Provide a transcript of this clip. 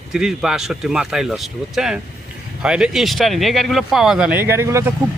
30 62 মাথায় নষ্ট, বুঝছেন? হয়, এটা স্টারিং। এই গাড়িগুলো পাওয়া যায় না, এই গাড়িগুলো তো খুব।